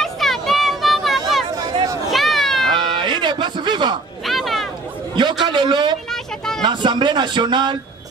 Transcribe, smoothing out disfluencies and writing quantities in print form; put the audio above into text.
Ah, UDPS viva! Yoka lelo na Assemblée nationale.